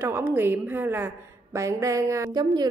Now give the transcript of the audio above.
Trong ống nghiệm hay là bạn đang giống như.